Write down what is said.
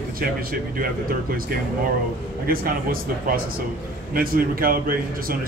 The championship, you do have the third place game tomorrow. I guess kind of what's the process of mentally recalibrating, just